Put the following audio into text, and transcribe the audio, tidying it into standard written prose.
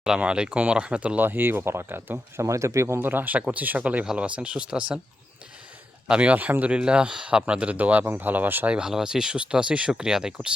আসসালামু আলাইকুম রহমতুল্লাহি ওবরাকাতু। সম্মানিত প্রিয় বন্ধুরা, আশা করছি সকলেই ভালো আছেন, সুস্থ আছেন। আমিও আলহামদুলিল্লাহ আপনাদের দোয়া এবং ভালোবাসায় ভালো আছি, সুস্থ আছি, শুকরিয়া আদায় করছি।